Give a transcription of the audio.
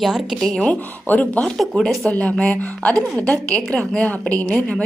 யார்கிட்டையும் ஒரு வார்த்தை கூட சொல்லாமல், அதனால தான் கேட்குறாங்க அப்படின்னு நம்ம.